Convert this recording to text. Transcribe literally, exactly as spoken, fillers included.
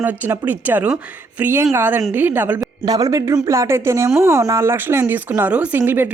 వచ్చినప్పుడు ఇచ్చారు. ఫ్రీ ఏం కాదండి. Double double bedroom flat అయితేనేమో నాలుగు లక్షలు ఏం తీసుకున్నారు. Single bedroom.